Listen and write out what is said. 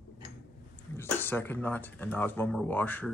There's the second nut, and now it's one more washer.